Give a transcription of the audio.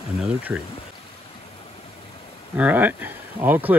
Another tree. All right, all clear.